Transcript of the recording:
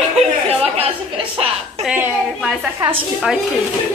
É uma caixa fechada. É, mas a caixa aqui. Olha aqui.